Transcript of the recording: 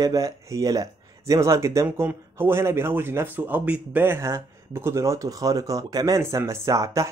هي لا. زي ما ظهر قدامكم هو هنا بيروج لنفسه أو بيتباهى بقدراته الخارقة، وكمان سمى الساعة بتاعته.